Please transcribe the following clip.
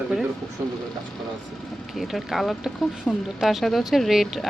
করে। খুব সুন্দর করে কাজ করা আছে। ওকে, এটার কালারটা খুব সুন্দর, তার সাথে হচ্ছে রেড।